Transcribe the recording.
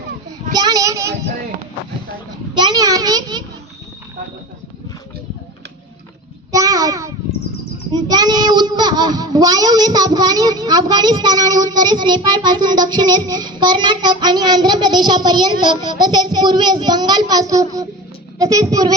त्याने वायव्येस अफगाणिस्तान आणि उत्तरेस नेपाळपासून दक्षिणेस कर्नाटक आणि आंध्र प्रदेशापर्यंत, तसेच पूर्वेस बंगालपासून तसेच पूर्वे.